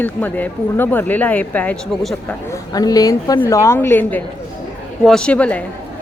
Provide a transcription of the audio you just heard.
सिल्कमध्ये आहे, पूर्ण भरलेलं आहे, पॅच बघू शकता आणि लेंथ पण लॉंग लेंथ आहे, वॉशेबल आहे.